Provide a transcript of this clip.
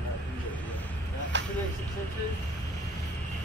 Yeah, 28602.